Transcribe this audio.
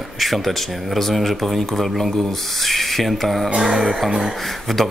Świątecznie. Rozumiem, że po wyniku w Elblągu święta minęły panu w dobre.